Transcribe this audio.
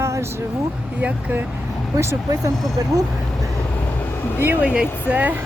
Живу, як пишу писанку, беру біле яйце.